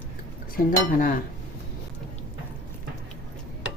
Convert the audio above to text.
생강 하나.